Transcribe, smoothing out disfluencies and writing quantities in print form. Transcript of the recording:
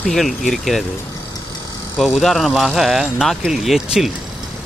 இருக்கிறது. இப்போ உதாரணமாக நாக்கில் எச்சில்.